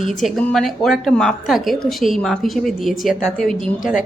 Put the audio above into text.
দিয়েছি একদম, মানে ওর একটা মাপ থাকে, তো সেই মাপ হিসেবে দিয়েছি। আর তাতে ওই ডিমটা।